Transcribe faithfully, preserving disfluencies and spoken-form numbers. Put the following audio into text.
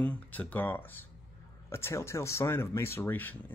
To gauze, a telltale sign of maceration.